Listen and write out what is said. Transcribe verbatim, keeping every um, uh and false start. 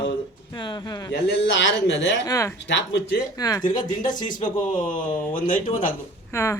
ಹೌದು. ಹಾಂ ಹಾಂ ಎಲ್ಲೆಲ್ಲ ಆರದ್ಮೇಲೆ ಹಾ. ಸ್ಟಾಪ್ ಮುಚ್ಚಿ ತಿರ್ಗಾ ದಿಂಡ ಸೀಸ್ಬೇಕು, ಒಂದ್ ನೈಟ್ ಒಂದ್ ಹಗಲು. ಹಾಂ.